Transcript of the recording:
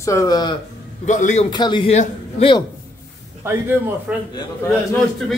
So we've got Liam Kelly here. Liam, how you doing, my friend? Yeah, nice to meet